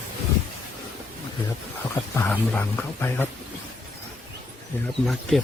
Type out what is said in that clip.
ครับเราก็ตามหลังเข้าไปครับ นี่ครับมาเก็บ